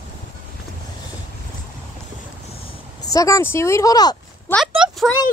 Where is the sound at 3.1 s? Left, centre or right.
Centre.